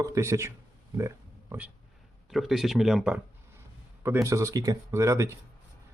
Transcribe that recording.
3000, де? Ось. 3000 мА. Подивимося, за скільки зарядить.